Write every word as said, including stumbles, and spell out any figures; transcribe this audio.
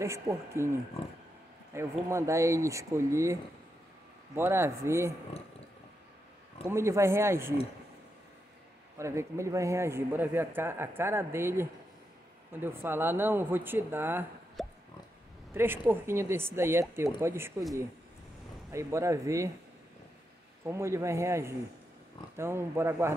Três porquinhos. Aí eu vou mandar ele escolher. Bora ver como ele vai reagir. Bora ver como ele vai reagir. Bora ver a, ca- a cara dele quando eu falar: não, eu vou te dar três porquinhos desse daí, é teu, pode escolher. Aí bora ver como ele vai reagir. Então bora aguardar.